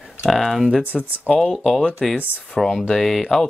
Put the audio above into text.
And it's all it is from the outside.